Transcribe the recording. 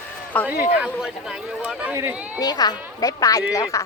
ของ นี่ค่ะ ได้ปลาอีกแล้วค่ะ